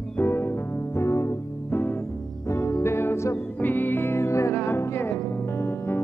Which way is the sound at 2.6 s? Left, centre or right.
Left.